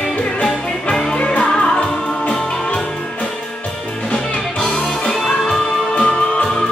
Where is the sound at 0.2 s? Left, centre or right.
Left.